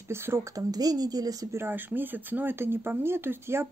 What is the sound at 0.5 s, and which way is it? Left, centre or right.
A child's voice, right.